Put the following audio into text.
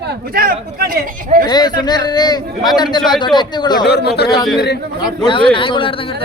ಏ ಸುಮ್ಮನೆ ರೀ, ಮಾತಾಡ್ತಿಲ್ವಾ ದೊಡ್ಡ ವ್ಯಕ್ತಿಗಳು? ನೋಡ್ರಿ. ನಾಯಿಗಳು ಆಡ್ದಂಗೆ.